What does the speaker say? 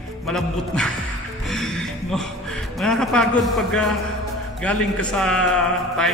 Malambot na. No? Nakakapagod pag galing ka sa.